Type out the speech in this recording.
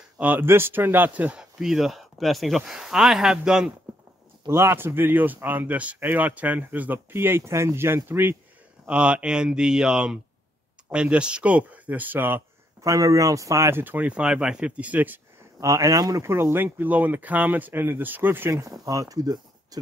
This turned out to be the best thing. So I have done lots of videos on this AR-10. This is the PA10 Gen 3, and this scope, this Primary Arms 5 to 25 by 56. And I'm going to put a link below in the comments and the description to the